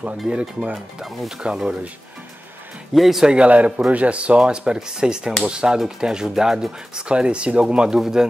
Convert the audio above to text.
Suadeira que, mano, tá muito calor hoje. E é isso aí, galera. Por hoje é só. Espero que vocês tenham gostado, que tenha ajudado, esclarecido alguma dúvida.